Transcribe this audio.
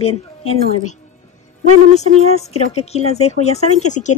Bien, en 9. Bueno, mis amigas, creo que aquí las dejo. Ya saben que si quieren